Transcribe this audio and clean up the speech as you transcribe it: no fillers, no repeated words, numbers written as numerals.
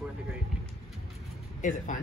Fourth grade. Is it fun?